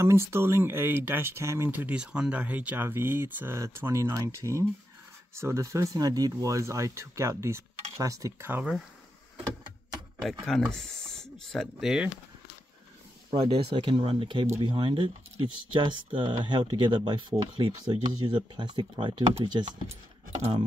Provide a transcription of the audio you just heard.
I'm installing a dash cam into this Honda HRV. It's a 2019. So the first thing I did was I took out this plastic cover that kind of sat there, right there, so I can run the cable behind it. It's just held together by four clips, so just use a plastic pry tool to just